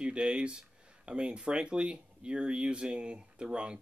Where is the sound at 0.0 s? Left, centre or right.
Right.